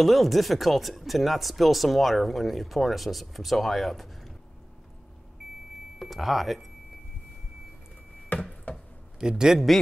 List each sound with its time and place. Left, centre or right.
0.0 s speech: centre
5.9 s speech: centre
9.4 s speech: centre